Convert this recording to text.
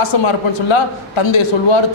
பாசமாக இருப்பேன்னு சொல்ல தந்தை சொல்வார்.